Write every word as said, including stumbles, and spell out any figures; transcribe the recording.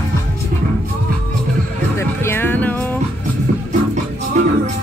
The piano.